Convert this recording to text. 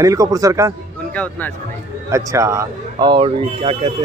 Anil Kapoor sir का? उनका उतना अच्छा नहीं। अच्छा, और क्या कहते